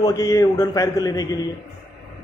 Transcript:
हुआ कि ये वुडन फायर कर लेने के लिए?